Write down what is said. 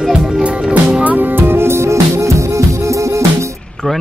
Growing